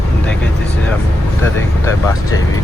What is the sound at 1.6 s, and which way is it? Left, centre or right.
Speech, centre.